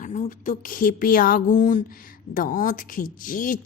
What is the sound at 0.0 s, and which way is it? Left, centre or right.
Speech, left.